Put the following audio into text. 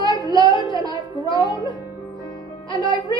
I've learned and I've grown, and I've